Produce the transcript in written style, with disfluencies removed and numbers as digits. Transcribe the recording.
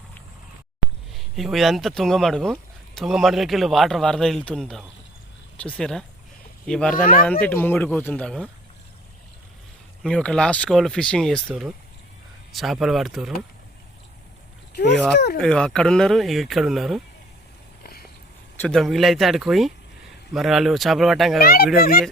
ఇగో ఇదంతా తుంగమడుగు. తుంగమడుగుకి వెళ్ళి వాటర్ వరద వెళ్తుంది. చూసారా? ఈ వరద అంతా ఇటు ముంగుడికి పోతుంది. ఈ ఒక లాస్ట్ కోళ్ళు ఫిషింగ్ చేస్తారు, చేపలు పడుతారు. ఇగో అక్కడ ఉన్నారు, ఇగో ఇక్కడ ఉన్నారు. చూద్దాం, వీళ్ళైతే ఆడికి పోయి మరి వాళ్ళు చేపలు పట్టంగా వీడియో తీయ.